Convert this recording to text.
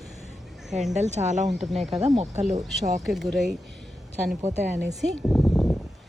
ఎండలు చాలా ఉంటున్నాయి కదా, మొక్కలు షాక్కి గురై చనిపోతాయి అనేసి.